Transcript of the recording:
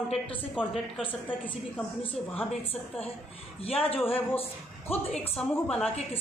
Contractor से contract कर सकता है, किसी भी कंपनी से वहाँ बेच सकता है, या जो है वो खुद एक समूह बना के।